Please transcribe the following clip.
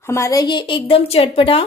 हमारा ये एकदम चटपटा।